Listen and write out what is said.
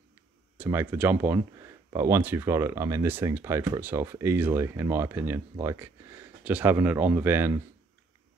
to make the jump on. But once you've got it, I mean, this thing's paid for itself easily, in my opinion. Like, just having it on the van.